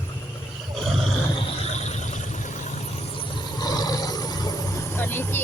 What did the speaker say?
ตอนนี้ที่